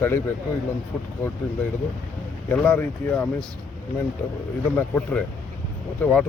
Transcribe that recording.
ಸೆಳಿಬೇಕು. ಇಲ್ಲೊಂದು ಫುಡ್ ಕೋರ್ಟಿಂದ ಹಿಡಿದು ಎಲ್ಲ ರೀತಿಯ ಅಮ್ಯೂಸ್ಮೆಂಟ್ ಇದನ್ನು ಕೊಟ್ಟರೆ ಮತ್ತು ವಾಟರ್.